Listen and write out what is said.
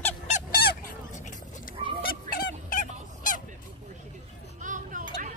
Oh no, I